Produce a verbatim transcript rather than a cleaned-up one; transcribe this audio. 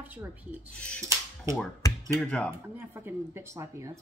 Have to repeat. Shh. Pour. Do your job. I'm gonna fucking bitch slap you. That's